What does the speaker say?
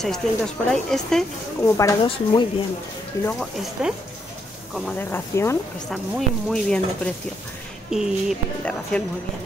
600 por ahí. Este como para dos muy bien. Y luego este como de ración, que está muy muy bien de precio. Y de ración muy bien.